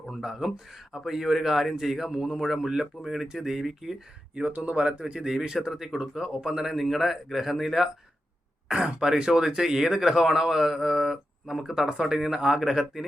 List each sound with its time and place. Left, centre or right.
0.1 s speech: centre
4.4 s speech: right
5.2 s speech: centre
8.6 s speech: right